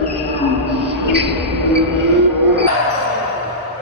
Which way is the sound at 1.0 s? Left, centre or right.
Right.